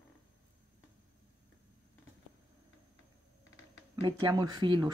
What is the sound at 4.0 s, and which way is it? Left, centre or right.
Speech, centre.